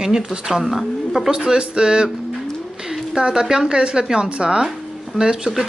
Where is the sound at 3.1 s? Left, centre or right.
Right.